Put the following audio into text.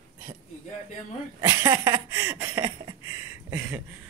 You goddamn right.